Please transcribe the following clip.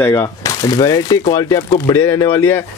जाएगा। And variety quality आपको बढ़िया रहने वाली है।